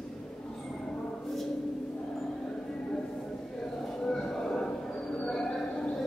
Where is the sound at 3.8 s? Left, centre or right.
Centre.